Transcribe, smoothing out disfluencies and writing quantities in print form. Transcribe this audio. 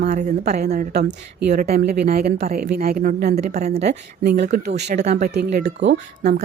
മാറിയതെന്ന് പറയുന്നുണ്ട് കേട്ടോ. ഈ ഒരു ടൈമിൽ വിനായകനോട് നന്ദിനി പറയുന്നുണ്ട്, നിങ്ങൾക്ക് ട്യൂഷൻ എടുക്കാൻ പറ്റിയെങ്കിൽ എടുക്കൂ, നമുക്ക്.